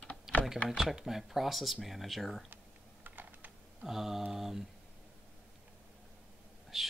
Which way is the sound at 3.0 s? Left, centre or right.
Right.